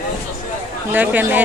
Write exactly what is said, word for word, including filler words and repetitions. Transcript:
দেখেন।